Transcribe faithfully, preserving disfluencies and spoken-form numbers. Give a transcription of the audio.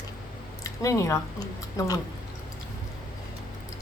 นี่นี่เหรอน้องมุน